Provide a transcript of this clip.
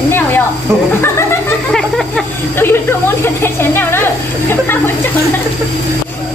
Nèo rồi. Tôi YouTube muốn thì thấy chén nào đó.